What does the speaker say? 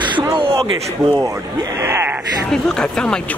Smorgasbord, yes! Hey, look, I found my